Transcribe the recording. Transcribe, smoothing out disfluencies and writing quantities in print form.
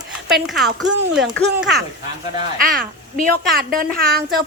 เป็นขาวครึ่งเหลืองครึ่งค่ะ เปิดค้างก็ได้ มีโอกาสเดินทางเจอ